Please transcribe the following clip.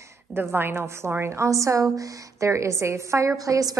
The vinyl flooring also. There is a fireplace.